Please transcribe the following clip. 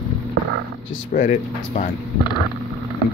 Just spread it, it's fine.